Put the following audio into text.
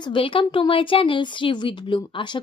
Welcome to my channel Shree with Bloom. Asha